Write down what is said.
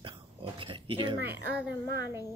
Okay. Yeah. And my other mom and